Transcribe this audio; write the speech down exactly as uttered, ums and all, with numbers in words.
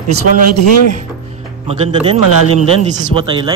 This one right here, maganda din, malalim din. This is what I like.